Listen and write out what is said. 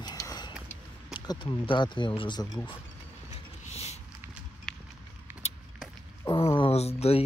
Яка там дата, я вже забув. О,